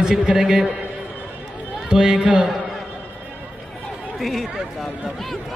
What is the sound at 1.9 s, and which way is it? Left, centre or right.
Speech, centre.